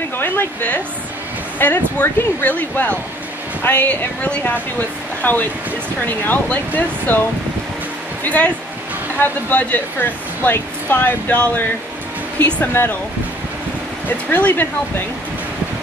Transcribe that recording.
Been going like this, and it's working really well. I am really happy with how it is turning out like this. So if you guys have the budget for like $5 piece of metal, it's really been helping.